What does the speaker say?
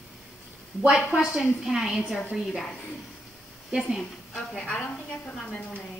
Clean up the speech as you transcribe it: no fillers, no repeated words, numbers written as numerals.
What questions can I answer for you guys? Yes, ma'am. Okay, I don't think I put my middle name.